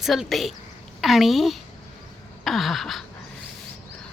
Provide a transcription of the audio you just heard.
उचलते आणि आहा.